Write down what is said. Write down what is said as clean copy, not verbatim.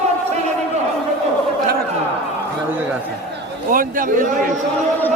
ওই জায়গা আছে।